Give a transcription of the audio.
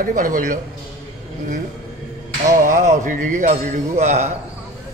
ପାଠ ପଢ଼ିଲ? ଅ ଆ ଅସି ଟିକେ ଅସି ଆ।